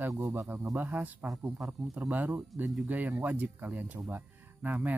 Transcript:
Gue bakal ngebahas parfum-parfum terbaru dan juga yang wajib kalian coba. Nah men,